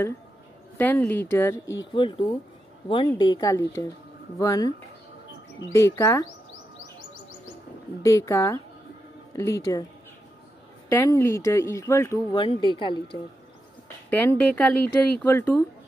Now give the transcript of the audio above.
10 litre equal to 1 decalitre, 1 decalitre. 10 litre equal to 1 decalitre, 10 decalitre equal to.